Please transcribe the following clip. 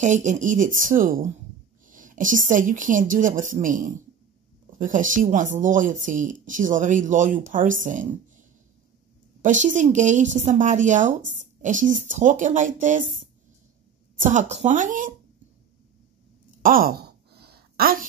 Cake and eat it too. And she said, you can't do that with me because she wants loyalty. She's a very loyal person. But she's engaged to somebody else and she's talking like this to her client. Oh, I